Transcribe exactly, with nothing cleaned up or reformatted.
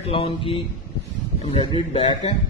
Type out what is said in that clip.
Lawn की embroidery back है।